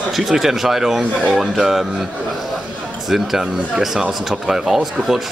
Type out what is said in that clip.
Schiedsrichterentscheidung und sind dann gestern aus den Top 3 rausgerutscht.